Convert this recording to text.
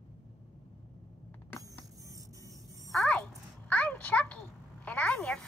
Hi, I'm Chucky, and I'm your